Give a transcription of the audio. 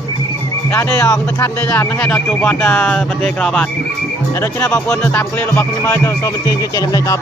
អានេះអង្គតខាន់ទេអានេះដល់ចូលវត្តប្រទេសក្របាទ។ ដូច្នេះបងប្អូនតាមឃ្លីបរបស់ខ្ញុំហើយសូមអញ្ជើញជួយចែករំលែកដល់។